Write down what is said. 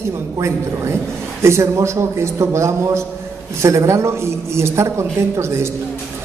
Encuentro, ¿eh? Es hermoso que esto podamos celebrarlo y estar contentos de esto.